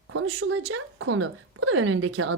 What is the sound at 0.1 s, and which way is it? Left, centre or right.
A woman's voice, right.